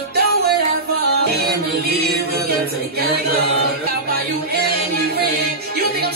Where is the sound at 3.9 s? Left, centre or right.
Right.